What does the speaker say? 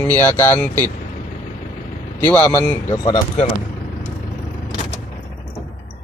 มีอาการติด ที่ว่ามันเดี๋ยวขอดับเครื่องก่อน